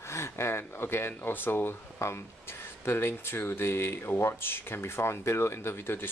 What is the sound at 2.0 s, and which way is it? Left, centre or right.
Speech, left.